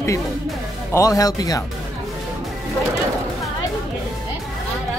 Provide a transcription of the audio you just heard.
People, all helping out.